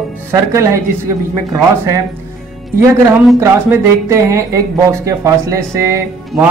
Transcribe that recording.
Circle है जिसके बीच में क्रॉस है, ये अगर हम क्रॉस में देखते हैं एक बॉक्स के फासले से वहाँ।